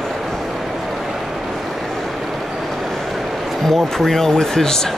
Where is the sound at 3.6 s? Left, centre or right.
Centre.